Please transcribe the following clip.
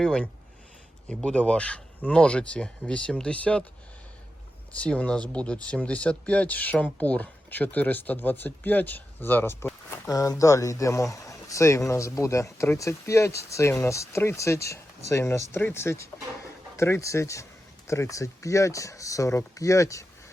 Гривень і буде ваш. Ножиці 80. Ці в нас будуть 75, шампур 425. Зараз далі йдемо. Цей в нас буде 35, цей в нас 30, цей в нас 30, 30, 35, 45.